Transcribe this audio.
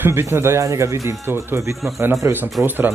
Bitno je da ja njega vidim, to je bitno. Napravio sam prostora.